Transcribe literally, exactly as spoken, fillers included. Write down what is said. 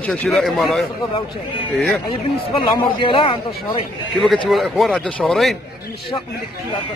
شنشيله هيمالايا. عاوتاني. إيه. هذه بالنسبة للعمر ديالها عندها شهرين. كما كتشوفوا الاخوان عندها شهرين. الشاق ملي كتمشي.